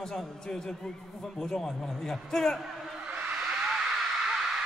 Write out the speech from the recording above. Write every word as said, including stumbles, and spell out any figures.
上这这不不分伯仲啊，你们很厉害。这边。